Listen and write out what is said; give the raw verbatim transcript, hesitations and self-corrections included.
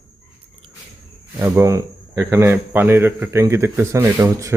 এবং এখানে পানির একটা ট্যাঙ্কি দেখতেছেন, এটা হচ্ছে।